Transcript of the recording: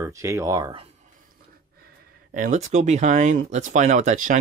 JR. And let's go behind. Let's find out what that shiny.